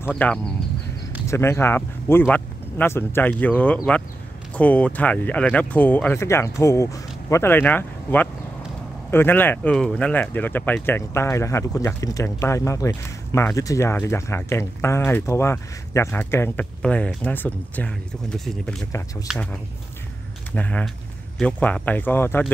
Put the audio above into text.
พ่อดำ ใช่ไหมครับอุ้ยวัดน่าสนใจเยอะวัดโคไถ่อะไรนะโพอะไรสักอย่างโพวัดอะไรนะวัด นั่นแหละนั่นแหละเดี๋ยวเราจะไปแกงใต้แล้วฮะทุกคนอยากกินแกงใต้มากเลยมาอยุธยาจะอยากหาแกงใต้เพราะว่าอยากหาแกงแปลกๆน่าสนใจทุกคนดูสินี่บรรยากาศเช้าๆนะฮะเลี้ยวขวาไปก็ถ้า